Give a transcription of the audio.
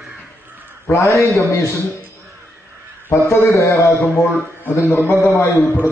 Planning commission പദ്ധതി തയ്യാറാക്കുമ്പോൾ അതിൽ നിർബന്ധമായി ഉൾപ്പെടുത്തും.